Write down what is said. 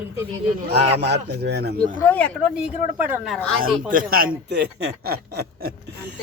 ఆ మాట నిజమేనమ్మా. ఎప్పుడో ఎక్కడో నీకు రుణపడి ఉన్నారు. అంతే అంతే.